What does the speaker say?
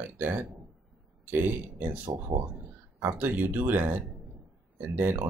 Like that, okay, and so forth. After you do that, and then on.